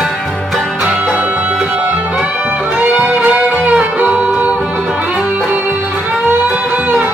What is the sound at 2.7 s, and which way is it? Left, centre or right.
Music, right.